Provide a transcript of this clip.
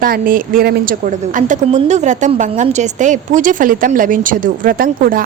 వ్రతాన్ని విరమించకూడదు. అంతకు ముందు వ్రతం భంగం చేస్తే పూజ ఫలితం లభించదు, వ్రతం కూడా.